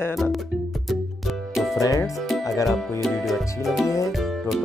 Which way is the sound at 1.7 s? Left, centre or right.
Left.